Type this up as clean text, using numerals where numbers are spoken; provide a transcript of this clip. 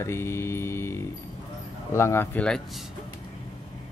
Dari Langa Village.